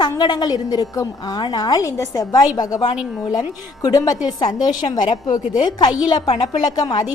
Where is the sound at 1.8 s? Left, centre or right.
Left.